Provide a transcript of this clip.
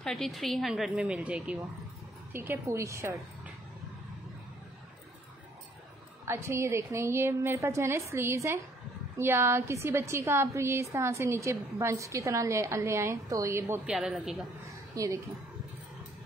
3300 में मिल जाएगी वो, ठीक है, पूरी शर्ट। अच्छा ये देख लें, ये मेरे पास जो है ना स्लीव्स हैं, या किसी बच्ची का आप ये इस तरह से नीचे बंच की तरह ले आएँ तो ये बहुत प्यारा लगेगा। ये देखें।